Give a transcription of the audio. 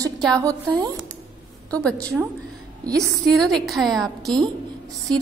क्या होता है? तो बच्चों, ये शिरोरेखा है आपकी।